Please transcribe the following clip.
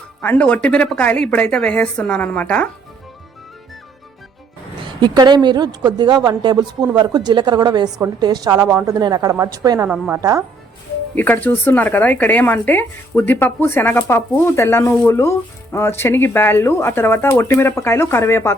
And ఒట్టిమిరపకాయలు ఇప్పుడైతే వేసేస్తున్నాను అనమాట. ఇక్కడే మీరు కొద్దిగా 1 టేబుల్ స్పూన్ వరకు జీలకర్ర కూడా వేసుకోండి, టేస్ట్ చాలా బాగుంటుంది. నేను అక్కడ మర్చిపోయినాను అనమాట. ఇక్కడ చూస్తున్నారు కదా, ఇక్కడ ఏమంటే ఉద్దిపప్పు, శనగపప్పు, తెల్ల నువ్వులు, శనగ బ్యాళ్ళు, ఆ తర్వాత ఒట్టిమిరపకాయలు, కరివేపాకు.